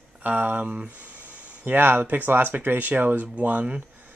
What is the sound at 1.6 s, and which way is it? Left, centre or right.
Speech, right.